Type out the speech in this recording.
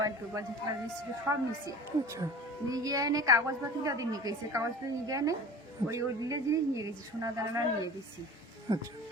টোবাইল ঝাঁকড়া জিনিস ছিল সব নিচে। আচ্ছা। নিয়ে গিয়ে এনে কাগজপাতি ওদের নিয়ে গেছে, কাগজপাতি নিয়ে গিয়ে এনে ওই ওইগুলো জিনিস নিয়ে গেছে, সোনা দানা নিয়ে গেছি। আচ্ছা।